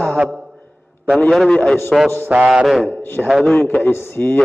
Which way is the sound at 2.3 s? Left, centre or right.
Right.